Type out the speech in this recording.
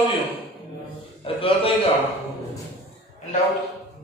You? अरे, कळतंय का? डाऊट?